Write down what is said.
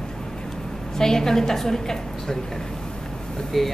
Saya akan letak suara kat. Sorry kan. Okey.